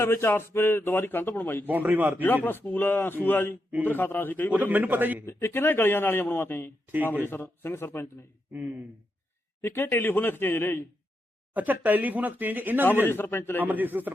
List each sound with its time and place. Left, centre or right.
0.0 s a man's voice: left
1.6 s a man's voice: right
2.2 s a man's voice: left
4.6 s a man's voice: right
5.2 s a man's voice: left
9.6 s a man's voice: left
11.5 s speech: right
13.1 s a man's voice: left
13.7 s a man's voice: right